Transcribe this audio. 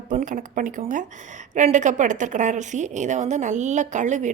கப்புன்னு கணக்கு பண்ணிக்கோங்க. 2 கப் எடுத்துருக்கிறேன் அரிசி. இதை வந்து நல்லா கழுவி.